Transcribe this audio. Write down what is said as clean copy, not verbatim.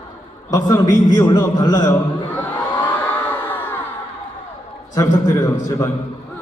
막상 링 위에 올라가면 달라요. 잘 부탁드려요, 제발.